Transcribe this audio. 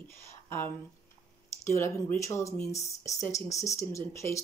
Developing rituals means setting systems in place.